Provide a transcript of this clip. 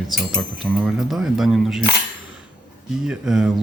Це отак от воно виглядає, дані ножі. І